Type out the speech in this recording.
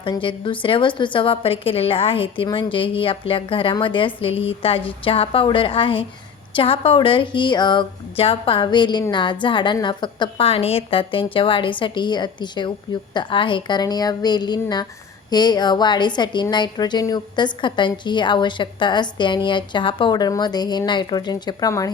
आपण जे दुसऱ्या वस्तूचा वापर केलेला आहे ती म्हणजे ही आपल्या घरामध्ये असलेली ही ताजी चहा पावडर आहे. चहा पावडर ही ज्या वेलींना, झाडांना फक्त पाने येतात त्यांच्या वाढीसाठी ही अतिशय उपयुक्त आहे, कारण या वेलींना हे वाढीसाठी नायट्रोजनयुक्तच खतांची ही आवश्यकता असते आणि या चहा पावडरमध्ये हे नायट्रोजनचे प्रमाण.